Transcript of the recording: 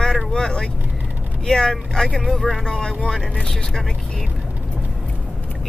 Matter what, like, yeah, I can move around all I want and it's just gonna keep,